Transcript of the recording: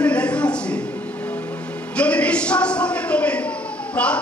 লেখা আছে, যদি বিশ্বাস থাকে তবে।